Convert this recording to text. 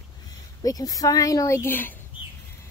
We can finally get